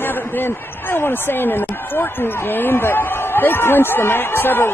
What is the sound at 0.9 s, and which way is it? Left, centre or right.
Speech, left.